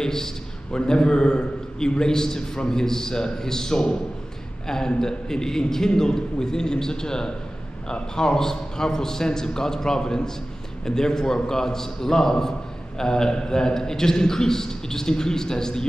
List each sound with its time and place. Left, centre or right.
0.0 s a man's voice: centre